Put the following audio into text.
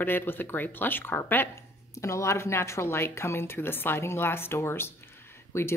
With a gray plush carpet and a lot of natural light coming through the sliding glass doors. We do